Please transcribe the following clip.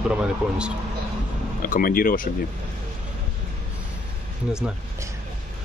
Про мене повністю. А командиры ваши где? Не знаю.